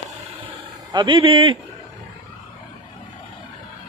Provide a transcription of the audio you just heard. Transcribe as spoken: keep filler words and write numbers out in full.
Habibi!